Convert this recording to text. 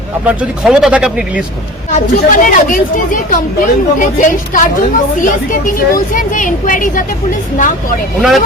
আপনার যদি ক্ষমতা থাকে আপনি রিলিজ করুন। রাজ্যপালের আগেনস্টে যে কমপ্লেন উঠেছে তার জন্য সিএস কে তিনি বলছেন যে এনকোয়ারি যাতে পুলিশ না করে। ওনারা।